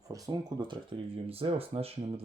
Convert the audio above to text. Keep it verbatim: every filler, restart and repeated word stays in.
Форсунку до тракторів Ю М З, оснащеними.